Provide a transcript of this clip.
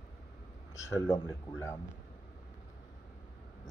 שלום לכולם.